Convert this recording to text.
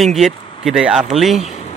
Gate ki dei ar tylli.